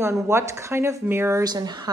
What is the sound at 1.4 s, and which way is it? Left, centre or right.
Speech, right.